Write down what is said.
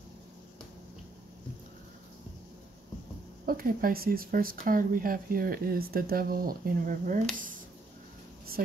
Okay, Pisces, first card we have here is the Devil in reverse.